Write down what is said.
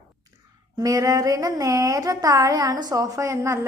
മിററിന് നേരെ താഴെയാണ് സോഫ എന്നല്ല.